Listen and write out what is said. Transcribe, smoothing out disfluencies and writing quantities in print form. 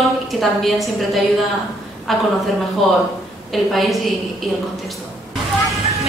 Que también siempre te ayuda a conocer mejor el país y el contexto.